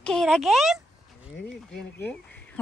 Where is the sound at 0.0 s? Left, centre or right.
Centre.